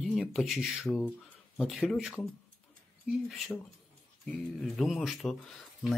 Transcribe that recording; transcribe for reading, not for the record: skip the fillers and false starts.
Почищу надфилечком и все. И думаю, что на